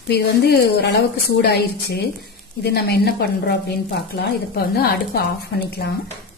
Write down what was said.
இப்போ இது வந்து ஓரளவுக்கு சூடாயிருச்சு. இது நம்ம என்ன பண்றோம் அப்படின்னு பார்க்கலாம். இது இப்போ வந்து அடுப்பை ஆஃப் பண்ணிக்கலாம்.